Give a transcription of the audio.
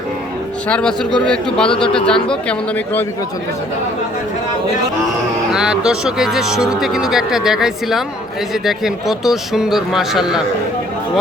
সার বাছুর গরু একটু বাজার দরটা জানবো, কেমন দামে ক্রয় বিক্রয় চলতেছে। আর দর্শক, এই যে শুরুতে কিন্তু একটা দেখাইছিলাম, এই যে দেখেন কত সুন্দর মাশাল্লাহ।